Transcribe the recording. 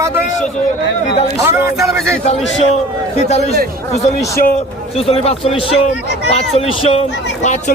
4300, 43, 4400, 44, 44, 4500, 4500, 45।